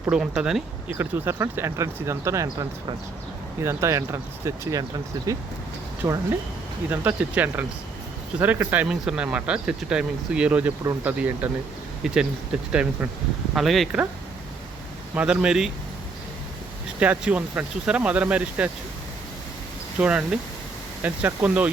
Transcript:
ఎప్పుడు ఉంటుందని ఇక్కడ చూసారు ఫ్రెండ్స్. ఎంట్రన్స్ ఇదంతా ఎంట్రన్స్ ఫ్రెండ్స్, ఇదంతా entrance, church entrance ఇది చూడండి. ఇదంతా చర్చి ఎంట్రన్స్ చూసారా. ఇక్కడ టైమింగ్స్ ఉన్నాయన్నమాట, చర్చి టైమింగ్స్ ఏ రోజు ఎప్పుడు ఉంటుంది ఏంటని ఈ church timings friends. అలాగే ఇక్కడ mother Mary statue ఉంది ఫ్రెండ్స్, చూసారా mother Mary statue చూడండి ఎంత చక్క ఉందో.